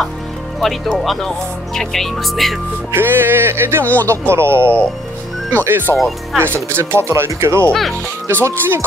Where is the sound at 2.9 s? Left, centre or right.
Right.